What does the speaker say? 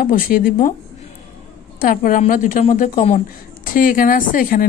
বসিয়ে দিব। তারপর আমরা দুটার মধ্যে কমন 3 এখানে আছে, এখানে।